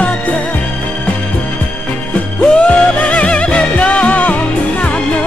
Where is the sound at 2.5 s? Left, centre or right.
Left.